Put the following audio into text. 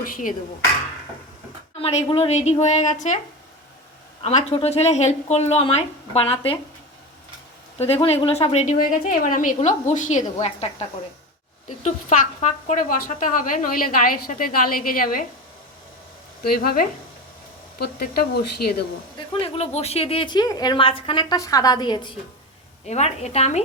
বসিয়ে দেবো। আমার এগুলো রেডি হয়ে গেছে। আমার ছোট ছেলে হেল্প করলো আমায় বানাতে। তো দেখুন এগুলো সব রেডি হয়ে গেছে। এবার আমি এগুলো বসিয়ে দেবো একটা একটা করে। একটু ফাঁক ফাঁক করে বসাতে হবে, নইলে গায়ের সাথে গা লেগে যাবে। তো এইভাবে প্রত্যেকটা বসিয়ে দেবো। দেখুন এগুলো বসিয়ে দিয়েছি, এর মাঝখানে একটা সাদা দিয়েছি। এবার এটা আমি